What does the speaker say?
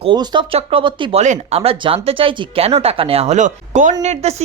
কৌস্তভ চক্রবর্তী বলেন, আমরা জানতে চাইছি কেন টাকা নেওয়া হলো, কোন নির্দেশিকা।